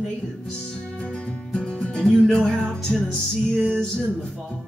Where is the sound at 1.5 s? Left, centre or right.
Centre.